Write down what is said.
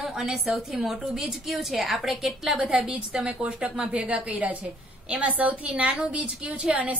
અને સૌથી મોટું બીજ કયું છે? આપણે કેટલા બધા બીજ તમે કોષ્ટકમાં ભેગા કર્યા છે, એમાં સૌથી નાનું બીજ કયું છે અને